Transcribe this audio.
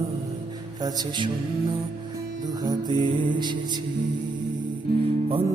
কাছে শূন্য দুহাতে এসেছি।